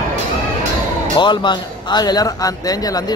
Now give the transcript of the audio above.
Holman Aguilar ante Angel Landín.